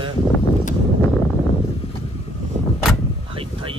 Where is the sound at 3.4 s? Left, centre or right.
Centre.